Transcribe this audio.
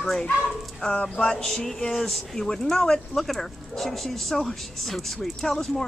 Grade. But she is, you wouldn't know it. Look at her. She's so sweet. Tell us more.